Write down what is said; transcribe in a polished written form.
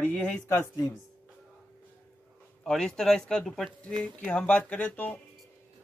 ये है इसका स्लीव्स। और इस तरह इसका दुपट्टे की हम बात करें तो।